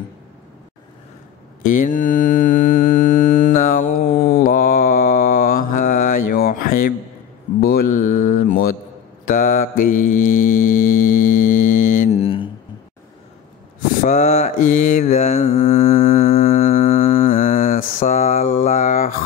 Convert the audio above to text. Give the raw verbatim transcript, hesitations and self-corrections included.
Innallaha yuhibbul muttaqin. Fa idzan salakha.